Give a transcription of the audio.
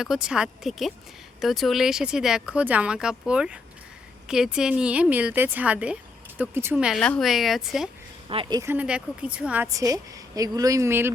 দেখো ছাদ থেকে তো চলে এসেছি, দেখো জামা কাপড় কেচে নিয়ে মেলতে ছাদে। তো কিছু মেলা হয়ে গেছে, আর এখানে দেখো কিছু আছে, এগুলোই।